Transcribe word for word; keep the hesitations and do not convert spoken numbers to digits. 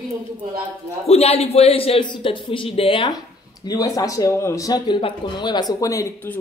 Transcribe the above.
Kounya li voye je l sou tèt frijidè a. Li wè sachè yon jan ke li pat konn wè, paske ou konnen li toujou.